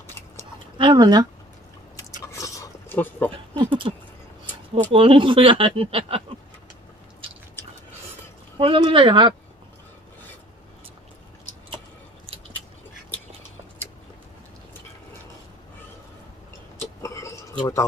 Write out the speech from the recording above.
Ayaw mo na? Gusto. Kukunin ko yan. Kunin mo na lahat. Ano.